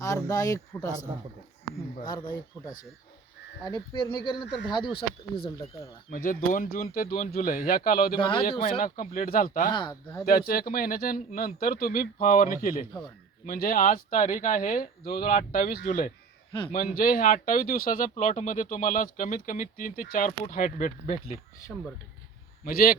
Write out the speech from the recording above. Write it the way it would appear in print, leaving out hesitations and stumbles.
अर्धा एक फूट असेल. अर्धा एक फूट असेल आणि पेरणी केल्यानंतर 10 दिवसात रिझल्ट कळला. म्हणजे 2 जून ते 2 जुलै ह्या कालावधीमध्ये एक महिना कंप्लीट झालता. हा, 10 त्याच्या एक महिन्याच्या नंतर तुम्ही फवारणी केली. फवारणी केली. म्हणजे आज तारीख आहे जवळजवळ 28 जुलै. म्हणजे ह्या 28 दिवसाच्या प्लॉटमध्ये तुम्हाला कमीत कमी 3 ते 4 फूट हाईट भेटली. 100%. म्हणजे.